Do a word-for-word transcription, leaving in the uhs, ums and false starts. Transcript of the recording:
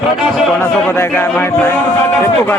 कोणासोबत आहे काय माहीत नाही. ते.